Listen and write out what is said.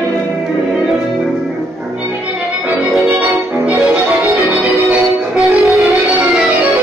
(no speech)